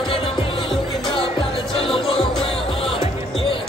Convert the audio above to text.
And I'm only looking up, got the jello all around, yeah.